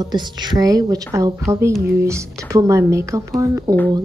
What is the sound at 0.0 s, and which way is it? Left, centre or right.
Speech, centre.